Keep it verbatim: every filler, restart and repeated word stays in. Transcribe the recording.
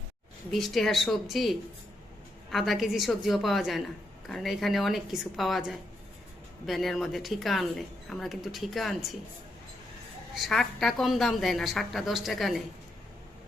বিশ টাকার সবজি, আধা কেজি সবজিও পাওয়া যায় না, কারণ এখানে অনেক কিছু পাওয়া যায় ব্যানের মধ্যে ঠিকা আনলে। আমরা কিন্তু ঠিকা আনছি। শাকটা কম দাম দেয় না, শাকটা দশ টাকা নেয়।